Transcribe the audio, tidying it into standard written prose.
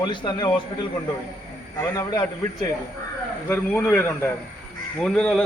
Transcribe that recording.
Police തന്നെ ഹോസ്പിറ്റലിൽ കൊണ്ടുപോയി. അവൻ അവിടെ അഡ്മിറ്റ് ചെയ്തു. ഇവർ മൂന്ന് പേരുണ്ടായിരുന്നു. മൂന്ന് പേരുള്ള.